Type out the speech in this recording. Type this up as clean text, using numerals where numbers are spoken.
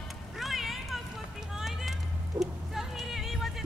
Really, Amos was behind him, so he wasn't.